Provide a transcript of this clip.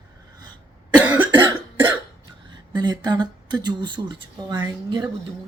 ഇന്നലെ തണുത്ത ജ്യൂസ് കുടിച്ചപ്പോൾ ഭയങ്കര ബുദ്ധിമുട്ട്.